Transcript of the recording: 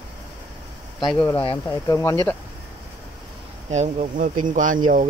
Tiger là em thấy cơm ngon nhất đấy. Em cũng kinh qua nhiều.